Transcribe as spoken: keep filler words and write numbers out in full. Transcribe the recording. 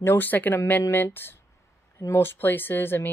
No Second Amendment in most places. I mean,